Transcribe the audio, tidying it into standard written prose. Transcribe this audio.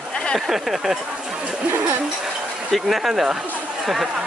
อีกนานเหรอ?